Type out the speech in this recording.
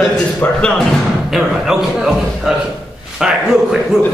This part. No, never mind. Okay. All right, real quick.